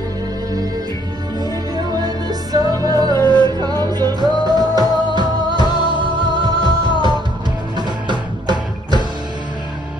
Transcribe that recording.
Maybe when the summer comes along.